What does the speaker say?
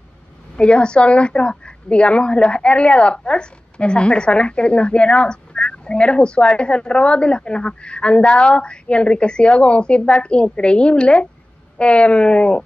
Ellos son nuestros, digamos, los early adopters, esas personas que nos dieron los primeros usuarios del robot y los que nos han dado y enriquecido con un feedback increíble.